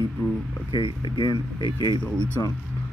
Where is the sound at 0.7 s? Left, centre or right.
Left.